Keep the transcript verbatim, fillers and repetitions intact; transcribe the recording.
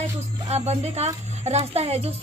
उस बंदे का रास्ता है जो।